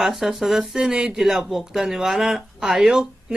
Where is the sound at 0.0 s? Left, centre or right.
Centre.